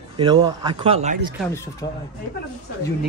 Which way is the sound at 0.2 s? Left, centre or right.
Centre.